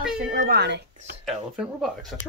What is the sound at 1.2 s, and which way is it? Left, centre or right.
Speech, centre.